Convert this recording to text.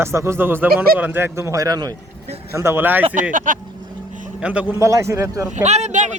রাস্তা খুঁজতে খুঁজতে মনে করেন যে একদম হয়রান হই। এনতা বলে আইছি, এনতা কোন বলে আইছি রে তুই? আরে ব্যাগ।